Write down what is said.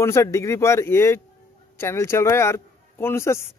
कौन सा डिग्री पर ये चैनल चल रहा है और कौन सा।